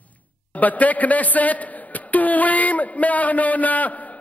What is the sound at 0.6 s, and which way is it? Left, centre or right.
A man's voice, left.